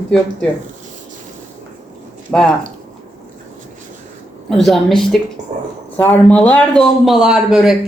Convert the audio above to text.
Yok diyor. Bayağı özenmiştik. Sarmalar, dolmalar, börek.